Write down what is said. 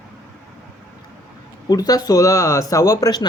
पुढचा सहावा प्रश्न.